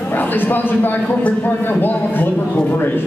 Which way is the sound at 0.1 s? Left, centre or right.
Left.